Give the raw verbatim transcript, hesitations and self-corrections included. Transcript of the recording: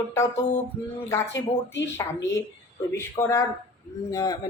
তো গাছে ভর্তি, সামনে প্রবেশ করার মানে।